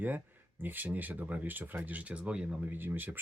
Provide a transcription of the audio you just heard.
Niech się niesie dobra wieść o frajdzie życia z Bogiem, a my widzimy się.